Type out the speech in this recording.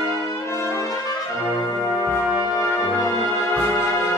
(no speech)